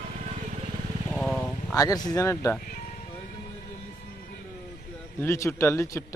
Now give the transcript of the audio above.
ও আগের সিজনেরটা, লিচুরটা।